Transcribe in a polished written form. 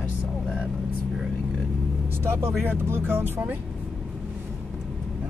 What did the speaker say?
I saw that. That's very good. Stop over here at the blue cones for me.